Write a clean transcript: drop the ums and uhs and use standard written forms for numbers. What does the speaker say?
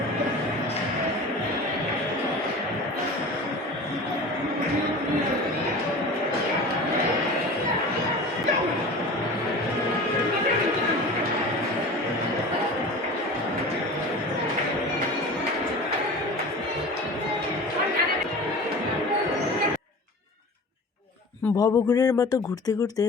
ভবঘুরের মতো ঘুরতে ঘুরতে।